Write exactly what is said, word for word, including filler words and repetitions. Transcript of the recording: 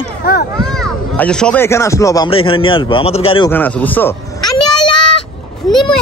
আচ্ছা সবাই এখানে আসলে হবে, আমরা এখানে নিয়ে আসবো, আমাদের গাড়ি ওখানে আছে, বুঝছো? আমি হলো নিমু।